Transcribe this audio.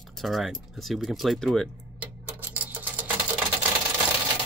It's all right. Let's see if we can play through it.